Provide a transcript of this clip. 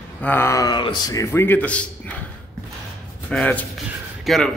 Let's see if we can get this. That's got a.